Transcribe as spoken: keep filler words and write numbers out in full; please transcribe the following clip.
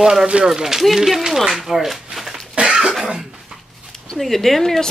Water, I'll be right back. Please give me one. All right. This nigga damn near.